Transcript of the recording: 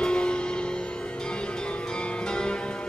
(no speech)